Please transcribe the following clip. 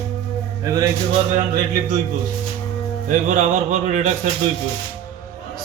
এবার এইতে পারবে এখন রেড লিপ 2 পিস, এরপর আবার পড়বে রেডাক্সের 2 পিস।